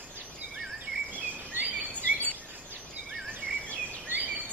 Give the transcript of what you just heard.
(no speech)